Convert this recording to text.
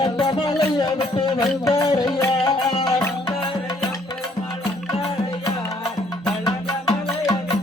மலையை விட்டு வந்தாரையா. வந்தாரையா பெருமாள் வந்தாரையா, வளர்ந்த மலைய.